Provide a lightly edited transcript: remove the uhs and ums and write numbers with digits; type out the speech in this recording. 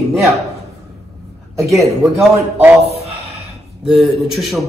Now, again, we're going off the nutritional.